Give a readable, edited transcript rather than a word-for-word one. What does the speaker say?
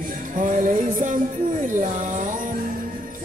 害你心灰冷。